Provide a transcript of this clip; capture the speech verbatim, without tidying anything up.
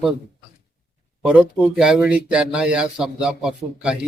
होता. परंतु ज्यावेळी त्यांना या समाजापासून काही.